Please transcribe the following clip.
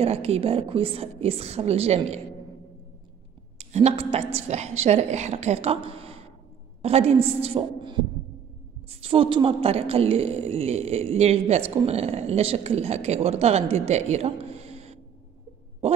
راه كيبارك ويسخر الجميع. هنا قطعت التفاح شرائح رقيقه، غادي نستفو نتوما بالطريقة اللي عجباتكم على شكل هكا ورده. غندير دائرة.